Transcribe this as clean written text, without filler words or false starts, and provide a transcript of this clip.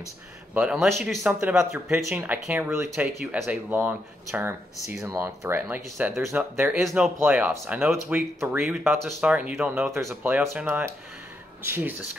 But unless you do something about your pitching, I can't really take you as a long-term, season-long threat. And like you said, there is no playoffs. I know it's week 3 about to start, and you don't know if there's a playoffs or not. Jesus.